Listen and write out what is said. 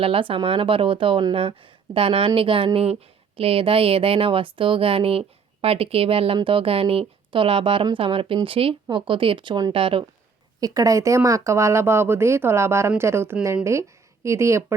సమాన బరువుతో ఉన్న ధనాన్ని కానీ లేదా ఏదైనా వస్తువు కానీ పటికి బెల్లంతో కానీ తులాభారం సమర్పించి మొక్కు తీర్చుకుంటారు. ఇక్కడైతే మా అక్క వాళ్ళ బాబుది తులాభారం జరుగుతుందండి. ఇది ఎప్పుడు.